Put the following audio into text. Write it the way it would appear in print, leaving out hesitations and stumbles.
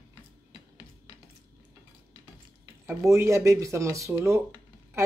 Aboyi abebisa masolo.